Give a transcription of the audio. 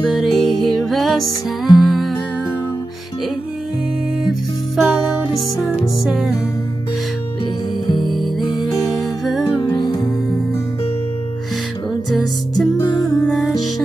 But I hear a sound. If you follow the sunset, will it ever end? Or does the moonlight shine?